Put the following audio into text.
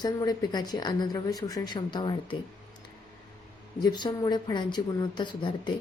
जिप्सममुळे पिकाची अन्नद्रव्य शोषण क्षमता वाढते. जिप्सममुळे फळांची गुणवत्ता सुधारते.